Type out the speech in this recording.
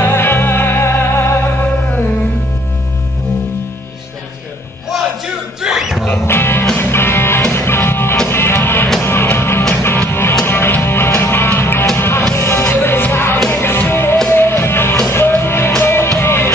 1, 2, 3.